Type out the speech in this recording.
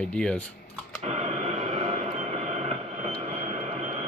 Ideas.